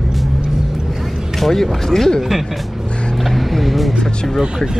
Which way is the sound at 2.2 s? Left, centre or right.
Centre.